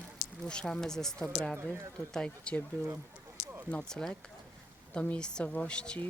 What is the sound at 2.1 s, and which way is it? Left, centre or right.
Speech, centre.